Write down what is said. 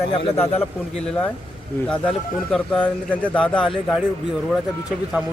त्यांनी आपल्या दादाला फोन केलेला आहे. दादाला फोन करता आणि त्यांचे दादा आले, गाडी रोडाच्या बिचोबीच थांबवली.